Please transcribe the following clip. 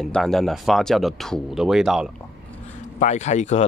单单的发酵的土的味道了。掰开一颗。